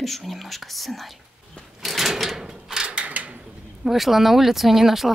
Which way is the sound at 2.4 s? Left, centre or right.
Centre.